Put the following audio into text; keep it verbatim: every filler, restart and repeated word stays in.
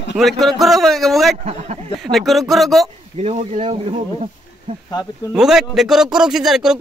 Nagkurog-kurog mga kabugart. Nagkurog-kurog ko. Gilumog, gilumog, gilumog. Kapit ko. Bugart, nagkurog-kurog siya, nagkurog.